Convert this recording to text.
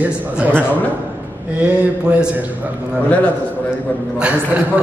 Es, así es. ¿Habla? Puede ser, alguna vez. Hola, pues por ahí, bueno, no.